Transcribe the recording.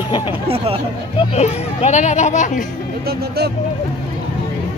Dah, dah, dah, Bang. Tutup, tutup.